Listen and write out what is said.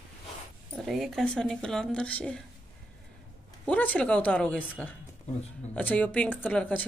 अरे ये कैसा निकला अंदर से? पूरा छिलका उतारोगे इसका? अच्छा, ये पिंक कलर का।